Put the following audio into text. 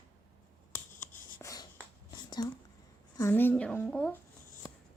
자, 다음엔 이런 거.